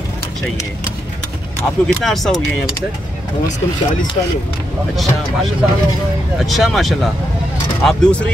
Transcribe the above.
अच्छा, ये आपको कितना अरसा हो गया यहाँ पर सर? कम से कम 40 साल हो गए। अच्छा माशाल्लाह, अच्छा माशाल्लाह। आप दूसरी।